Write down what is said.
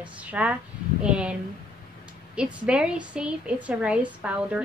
Siya. And it's very safe. It's a rice powder.